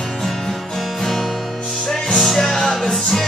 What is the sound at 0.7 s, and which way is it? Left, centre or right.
Music, centre.